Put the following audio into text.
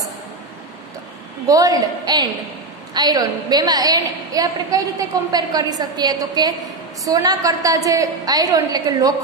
Gold and iron બેમાં એ આપણે કઈ રીતે કમ્પેર કરી શકીએ? તો કે સોના કરતાં જે આયરોન એટલે કે લોખંડ.